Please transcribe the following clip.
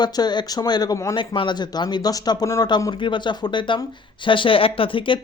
বাচ্চা এক সময় এরকম অনেক মারা যেত। আমি 10টা 15টা মুরগির বাচ্চা ফুটাইতাম, শেষে একটা থেকে।